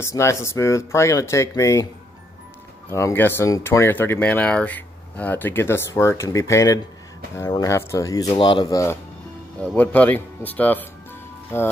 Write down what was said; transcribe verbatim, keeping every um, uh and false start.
It's nice and smooth. Probably gonna take me, I'm guessing, twenty or thirty man hours uh, to get this where it can be painted. Uh, we're gonna have to use a lot of uh, uh, wood putty and stuff.